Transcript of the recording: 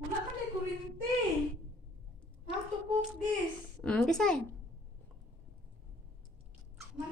Wala ka na kuryente. How to cook this? Design.